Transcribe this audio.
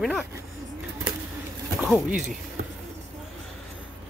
Maybe not. Oh, easy.